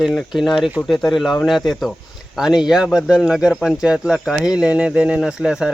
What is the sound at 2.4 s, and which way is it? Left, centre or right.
Speech, centre.